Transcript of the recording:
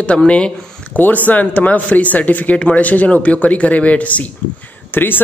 તમને કોર્સના અંતમાં ફ્રી સર્ટિફિકેટ મળે છે, જેનો ઉપયોગ કરી ઘરે બેસી 30.